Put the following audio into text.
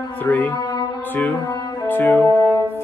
3, 2, 2,